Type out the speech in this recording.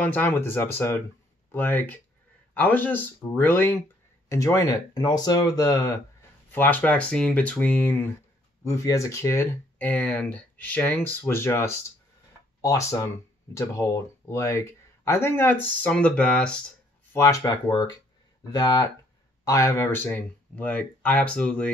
Fun time with this episode. Like, I was just really enjoying it. And also the flashback scene between Luffy as a kid and Shanks was just awesome to behold. Like, I think that's some of the best flashback work that I have ever seen. Like, I absolutely